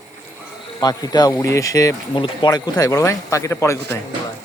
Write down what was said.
পাখিটা উড়ে এসে মূলত পড়ে কোথায় বড় ভাই? পাখিটা পড়ে কোথায়?